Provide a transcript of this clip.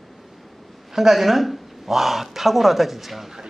한 가지는 와, 탁월하다 진짜.